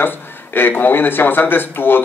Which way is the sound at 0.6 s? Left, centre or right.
Left.